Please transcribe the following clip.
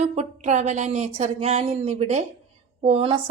Food travel and nature. ഞാനിന്നിവിടെ ഓണ